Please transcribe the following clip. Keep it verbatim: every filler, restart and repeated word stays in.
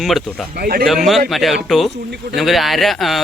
എടുത്തു കേട്ടോ. ദമ്മ് മറ്റേ ഇട്ടു. നമുക്കൊരു അര.